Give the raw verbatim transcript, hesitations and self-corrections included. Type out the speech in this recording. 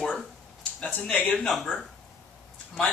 That's a negative number. Minus